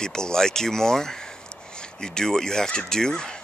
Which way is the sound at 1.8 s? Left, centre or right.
Centre.